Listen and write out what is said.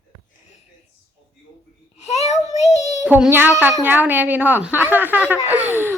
Help me. ผมยาวคักยาวแน่พี่น้อง